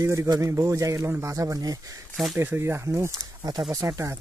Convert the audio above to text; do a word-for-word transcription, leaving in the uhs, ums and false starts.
गरी गर्मी भयो, ज्याकेट लाउनु भएको छ भने सर्ट यसरी राख्नु अथवा सर्ट।